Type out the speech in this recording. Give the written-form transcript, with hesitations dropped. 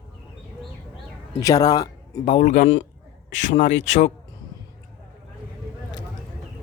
যারা বাউল গান শোনার ইচ্ছুক।